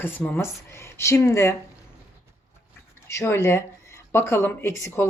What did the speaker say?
Kısmımız. Şimdi şöyle bakalım eksik olan.